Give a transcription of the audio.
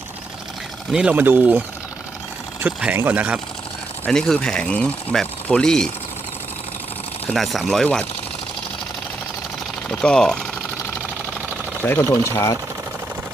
นี่เรามาดู ชุดแผงก่อนนะครับ อันนี้คือแผงแบบ poly ขนาด 300 วัตต์ แล้วก็ ใช้ control charge.